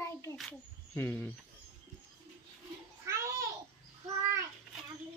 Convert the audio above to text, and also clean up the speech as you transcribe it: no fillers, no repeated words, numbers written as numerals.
হুম।